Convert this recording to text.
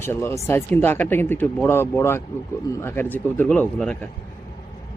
মাশাআল্লাহ, সাইজ কিন্তু আকারটা কিন্তু একটু বড় বড় আকারের যে কবুতরগুলো ওগুলো রাখা।